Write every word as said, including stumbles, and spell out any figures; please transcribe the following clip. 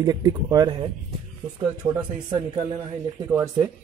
Electric wire है उसका छोटा सा हिस्सा निकाल लेना है इलेक्ट्रिक वायर से।